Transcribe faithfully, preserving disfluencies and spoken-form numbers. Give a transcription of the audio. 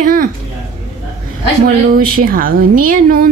Ha. Mua lu xí hở nia nôn.